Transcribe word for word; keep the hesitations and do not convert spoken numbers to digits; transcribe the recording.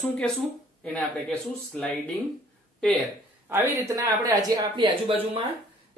શું કહેશું એને? આપણે કહેશું સ્લાઇડિંગ પેર. આવી રીતના આપણે આજે આપણી આજુબાજુમાં.